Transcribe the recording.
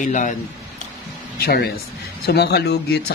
Island. Charis. So mga kalugit, sa